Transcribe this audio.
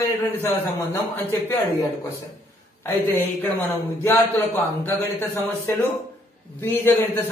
సహసంబంధం అని చెప్పి అడిగాడు క్వశ్చన్. అయితే ఇక్కడ మనం విద్యార్థులకు అంకగణిత సమస్యలు, బీజగణిత